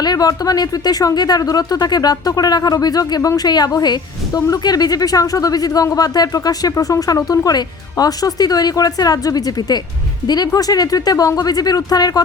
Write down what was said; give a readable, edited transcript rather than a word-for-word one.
দলের বর্তমান নেতৃত্বের সঙ্গে তার দূরত্ব তাকে ব্রাত্য করে রাখার অভিযোগ এবং সেই আবহে তমলুকের বিজেপি সাংসদ অভিজিৎ গঙ্গোপাধ্যায়ের প্রকাশ্যে প্রশংসা নতুন করে অস্বস্তি তৈরি করেছে রাজ্য বিজেপিতে। দিলীপ ঘোষের নেতৃত্বে বঙ্গ বিজেপির উত্থানের কথা।